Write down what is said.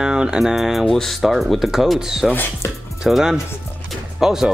And then we'll start with the coats. So till then. Also,